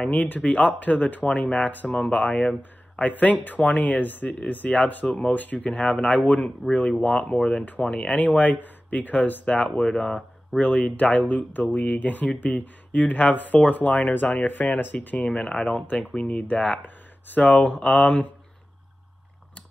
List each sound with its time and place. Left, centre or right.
0.1 s speech: left
4.3 s speech: left
5.0 s speech: left
5.3 s speech: left
6.6 s speech: left
7.1 s speech: left
7.8 s speech: left
8.2 s speech: left
9.8 s speech: centre
10.6 s speech: left
15.2 s speech: left